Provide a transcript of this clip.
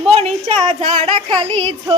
बोणीच्या झाडाखाली.